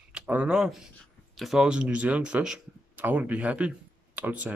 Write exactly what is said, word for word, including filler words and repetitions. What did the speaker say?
I don't know. If I was a New Zealand fish, I wouldn't be happy. I'd say.